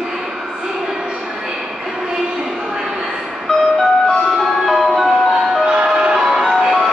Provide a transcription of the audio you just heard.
泉岳寺まで各駅に停まります。西日暮里方面は。